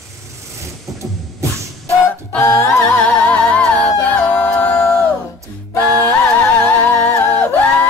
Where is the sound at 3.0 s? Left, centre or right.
Centre.